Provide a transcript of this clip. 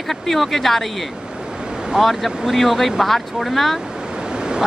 इकट्ठी होके जा रही है। और जब पूरी हो गई बाहर छोड़ना।